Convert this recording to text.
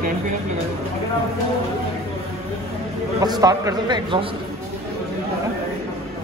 बस स्टार्ट कर सकते हैं एग्जॉस्ट।